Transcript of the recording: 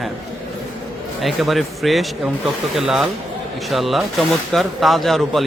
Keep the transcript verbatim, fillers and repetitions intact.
হ্যাঁ, একেবারে ফ্রেশ এবং টকটকে লাল ইনশাআল্লাহ, চমৎকার তাজা রূপালী।